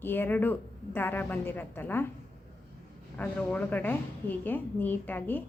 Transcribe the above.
ಎರಡು ದಾರ ಬಂದಿರತ್ತಲ್ಲ, ಅದರ ಒಳಗಡೆ ಹೀಗೆ ನೀಟಾಗಿ.